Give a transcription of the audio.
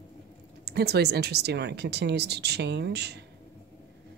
It's always interesting when it continues to change.